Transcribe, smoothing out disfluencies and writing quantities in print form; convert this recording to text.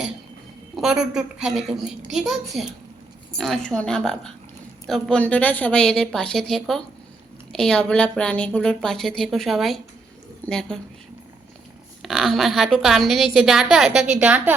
গরুর দুধ খাবে তুমি, ঠিক আছে? আমার সোনা বাবা। তো বন্ধুরা সবাই এদের পাশে থেকো, এই অবলা প্রাণীগুলোর পাশে থেকো সবাই। দেখো আমার হাঁটু কামড়ে নিয়েছে। ডাঁটা, এটা কি ডাঁটা?